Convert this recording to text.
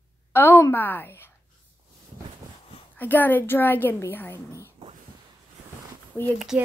Oh my. I got a dragon behind me. Will you get